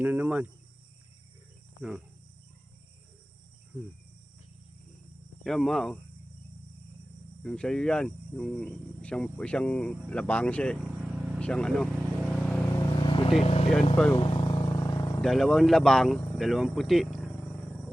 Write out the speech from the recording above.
Na naman. Oh. Yan ma, oh. Yung sa'yo yan. Yung isang labang siya. Isang ano. Puti. Yan pa oh. Dalawang labang, dalawang puti.